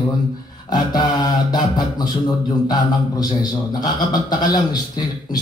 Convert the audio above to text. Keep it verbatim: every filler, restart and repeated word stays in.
At ah, dapat masunod yung tamang proseso. Nakakapagtaka lang, Mister